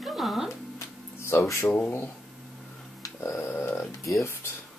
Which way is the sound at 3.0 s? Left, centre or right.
Left.